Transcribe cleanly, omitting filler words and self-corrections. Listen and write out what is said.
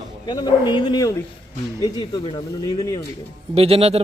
کہندا مینوں نیند نہیں آؤندی ایہہ چیز توں بناں، مینوں نیند نہیں آؤندی کہندا۔ وی جنا چر۔